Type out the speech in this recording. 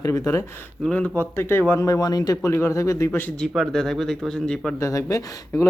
ভিতরে। এগুলো কিন্তু প্রত্যেকটাই 1 by 1 intact পলি করা থাকবে, দুই পাশে জিপার দেওয়া থাকবে, দেখতে পাচ্ছেন জিপার দেওয়া থাকবে এগুলো।